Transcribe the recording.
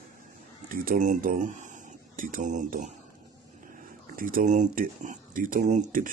ဒီ3လုံး3ဒီ3လုံး3ဒီ3လုံး1ဒီ3လုံး1။